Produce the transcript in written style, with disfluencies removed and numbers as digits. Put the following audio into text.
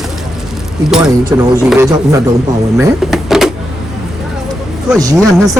ပြီးတော့ရင်ကျွန်တော်ရေခဲခြောက်နှစ်တုံးပါဝင်မယ်။သူကရေက